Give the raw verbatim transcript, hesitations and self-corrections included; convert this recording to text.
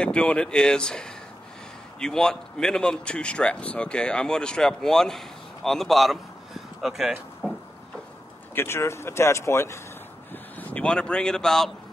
Of doing it is you want minimum two straps, okay? I'm going to strap one on the bottom, okay? Get your attach point. You want to bring it about.